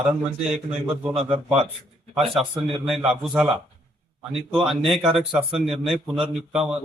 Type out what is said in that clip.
कारण म्हणजे 1 नोव्हेंबर 2005 हा शासन निर्णय लागू झाला आणि तो अन्यायकारक शासन निर्णय पुनर्नियुक्ता.